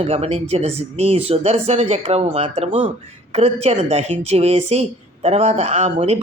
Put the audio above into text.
గమనించిన నీ సుదర్శన చక్రము మాత్రము కృత్యను దహించి వేసి తర్వాత ఆ ముని.